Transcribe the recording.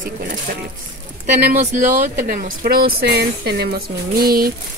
Así con las perlitas. Tenemos LOL, tenemos Frozen, tenemos Mimi.